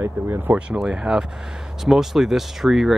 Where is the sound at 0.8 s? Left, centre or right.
Centre.